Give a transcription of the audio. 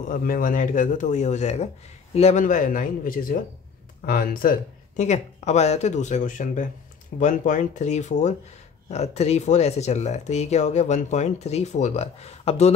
अब मैं 1 ऐड कर दूँ तो ये हो जाएगा 11/9 which is your answer. ठीक है, अब आ जाते हैं दूसरे क्वेश्चन पे। 1.3434 ऐसे चल रहा है, तो ये क्या हो गया 1.34 बार। अब दो।